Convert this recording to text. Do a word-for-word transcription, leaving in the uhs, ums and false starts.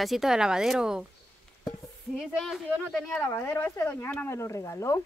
Pedacito de lavadero. Sí, señor, si yo no tenía lavadero, este doña Ana me lo regaló.